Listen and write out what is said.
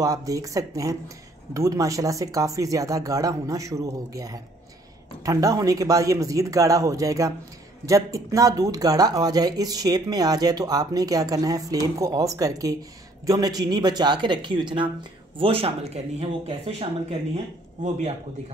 आप देख सकते हैं दूध माशाल्लाह से काफ़ी ज़्यादा गाढ़ा होना शुरू हो गया है। ठंडा होने के बाद ये मज़ीद गाढ़ा हो जाएगा। जब इतना दूध गाढ़ा आ जाए, इस शेप में आ जाए, तो आपने क्या करना है, फ्लेम को ऑफ करके जो हमने चीनी बचा के रखी हुई थी ना, वो शामिल करनी है। वो कैसे शामिल करनी है वो भी आपको दिखा।